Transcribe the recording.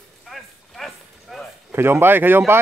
ขยมไปขยมไป